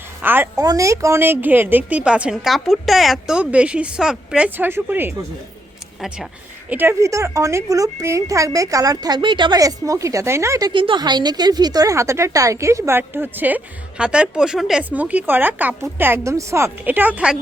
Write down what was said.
আর অনেক অনেক ঘের দেখতেই পাচ্ছেন, কাপড়টা এত বেশি সফট, প্রায় 600 করে। আচ্ছা, এটার ভিতর অনেকগুলো প্রিন্ট থাকবে, কালার থাকবে। এটা আবার স্মোকিটা, তাই না? এটা কিন্তু হাইনেকের ভিতরে, হাতাটা টার্কিশ, বাট হচ্ছে হাতার পোর্শনটা স্মোকি করা, কাপড়টা একদম সফট। এটাও থাকবে।